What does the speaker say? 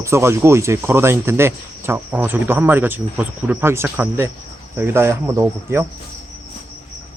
없어가지고 이제 걸어 다닐 텐데, 자, 저기도 한 마리가 지금 벌써 굴을 파기 시작하는데, 자, 여기다 한번 넣어볼게요.